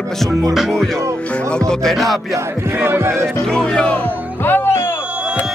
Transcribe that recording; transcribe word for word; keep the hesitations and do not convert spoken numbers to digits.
Es un murmullo, autoterapia, escribo y me destruyo.